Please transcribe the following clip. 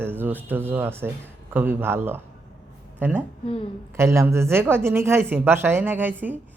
Juice টুসও আছে, খুবই ভালো, তাই না? খাইলাম যে কয়দিনই খাইছি, বাসায় না খাইছি।